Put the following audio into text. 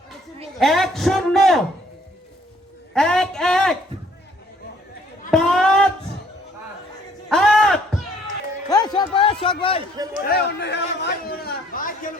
1-0, 1-1, 5-8। শখ ভাই, শখ ভাই।